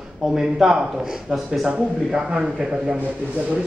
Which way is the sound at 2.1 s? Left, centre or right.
Right.